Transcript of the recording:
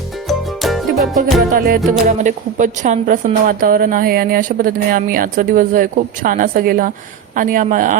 गणपती बाप्पा घरात आले आहेत तर घरामध्ये खूपच छान प्रसन्न वातावरण आहे आणि अशा पद्धतीने आम्ही आजचा दिवस जो आहे खूप छान असा गेला आणि.